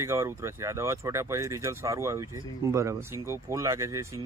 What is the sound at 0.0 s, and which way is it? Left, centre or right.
A man's voice, centre.